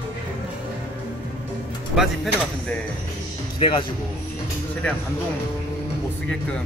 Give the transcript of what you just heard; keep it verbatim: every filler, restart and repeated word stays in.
바지 패드 같은데 기대가지고 최대한 반동 못 쓰게끔.